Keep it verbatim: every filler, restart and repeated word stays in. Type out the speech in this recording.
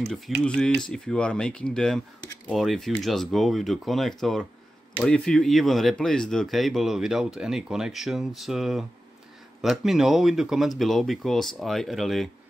The fuses, if you are making them, or if you just go with the connector, or if you even replace the cable without any connections. Uh, let me know in the comments below, because I really